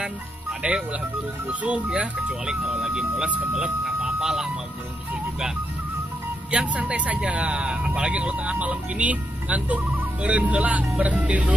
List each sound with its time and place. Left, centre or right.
0.0 s speech: right
1.5 s speech: right
2.4 s speech: centre
6.5 s speech: right